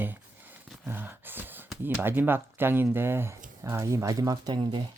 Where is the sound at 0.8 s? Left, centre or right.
Right.